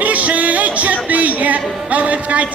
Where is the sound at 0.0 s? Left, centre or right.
Right.